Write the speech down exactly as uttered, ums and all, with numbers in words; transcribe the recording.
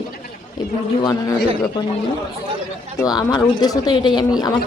এই ভিডিও বানানোর ব্যাপার নিয়ে। তো আমার উদ্দেশ্য তো এটাই, আমি আমার।